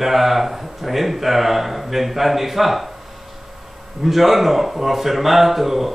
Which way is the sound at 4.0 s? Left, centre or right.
Centre.